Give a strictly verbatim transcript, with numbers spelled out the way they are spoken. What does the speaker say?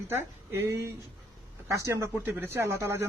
এই কাজটি আমরা করতে পেরেছি। আল্লাহ তাআলা যেন।